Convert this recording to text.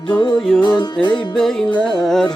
Duyun ey beyler.